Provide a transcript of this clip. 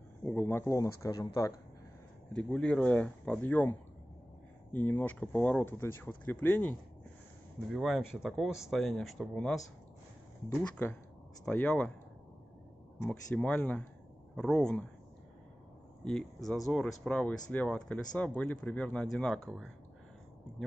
Угол наклона, скажем так. Регулируя подъем и немножко поворот вот этих вот креплений, добиваемся такого состояния, чтобы у нас дужка стояла максимально ровно. И зазоры справа и слева от колеса были примерно одинаковые.